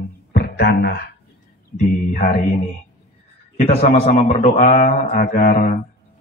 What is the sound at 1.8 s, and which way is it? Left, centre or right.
Speech, left.